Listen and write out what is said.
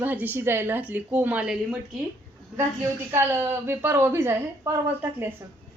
भाजी शिजायला घातली, कोंब आलेली मटकी घातली होती काल, परवा भिजाय, परवा टाकली असं.